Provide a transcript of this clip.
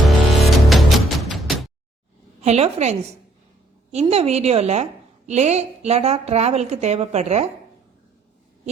Hello friends, இந்த வீடியோவில் லே லடாக் ட்ராவலுக்கு தேவைப்படுற.